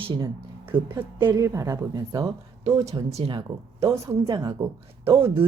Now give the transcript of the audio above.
그 푯대를 바라보면서 또 전진하고 또 성장하고 또.